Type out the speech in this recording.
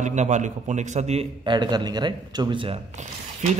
लिखना बाहर लिखो, अपन एक साथ ये ऐड कर लेंगे, राइट, 24,000। फिर।